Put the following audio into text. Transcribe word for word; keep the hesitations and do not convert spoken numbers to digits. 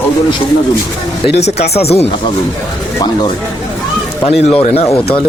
ওই শুকনো জুন। এইটা হচ্ছে কাঁচা জুন। কাঁচা জুন, পানি লড়ে। পানির লড়ে না? ও তাহলে।